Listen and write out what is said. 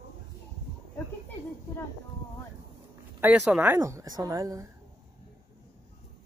Eu que fiz esse tirador. Aí é só nylon? É só nylon, né?